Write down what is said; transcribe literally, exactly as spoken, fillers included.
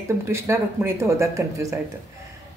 ತುಂಬ ಕೃಷ್ಣ ರುಕ್ಮಿಣಿ ಹೋದಾಗ ಕನ್ಫ್ಯೂಸ್ ಆಯಿತು.